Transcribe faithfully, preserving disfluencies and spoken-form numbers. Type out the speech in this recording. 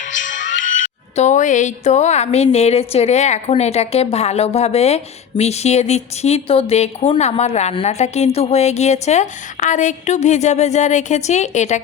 তো এই তো আমি নেড়ে চেড়ে এখন এটাকে ভালোভাবে মিশিয়ে দিচ্ছি। তো দেখুন, আমার রান্নাটা কিন্তু হয়ে গিয়েছে। আর একটু ভেজা ভেজা রেখেছি এটা।